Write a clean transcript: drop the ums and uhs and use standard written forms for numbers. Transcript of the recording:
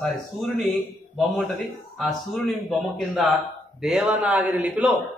సూర్యుని బొమ్మ ఉంటుంది. ఆ సూర్యుని బొమ్మ కింద దేవనాగరి లిపిలో